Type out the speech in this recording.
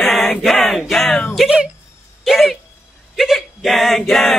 Gang, gang, gang. Kiki, kiki, kiki, gang, gang.